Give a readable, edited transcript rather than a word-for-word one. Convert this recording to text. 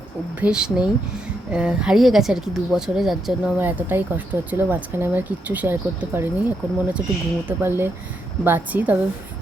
অভ্যেস নেই, হারিয়ে গেছে আর কি 2 বছরে, যার জন্য আমার এতটাই কষ্ট হচ্ছিলো। মাঝখানে আমার কিচ্ছু শেয়ার করতে পারিনি। এখন মনে হচ্ছে একটু ঘুমোতে পারলে বাঁচি, তবে।